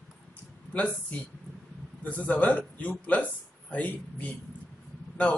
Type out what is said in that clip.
plus c. This is our u plus iv. Now